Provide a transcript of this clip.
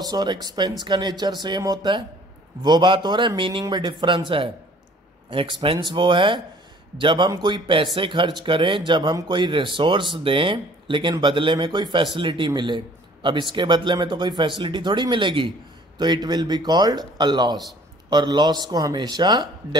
और एक्सपेंस का nature same होता है, वो बात हो रहा है, मीनिंग में डिफरेंस है। एक्सपेंस वो है जब हम कोई पैसे खर्च करें, जब हम कोई रिसोर्स दें, लेकिन बदले में कोई फैसिलिटी मिले। अब इसके बदले में तो कोई फैसिलिटी थोड़ी मिलेगी, तो it will be called a loss. और लॉस को हमेशा।